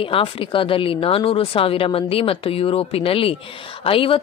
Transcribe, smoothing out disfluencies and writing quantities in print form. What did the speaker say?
ಆಫ್ರಿಕಾದಲ್ಲಿ 400,000 ಮಂದಿ ಮತ್ತು ಯುರೋಪಿನಲ್ಲಿ 50.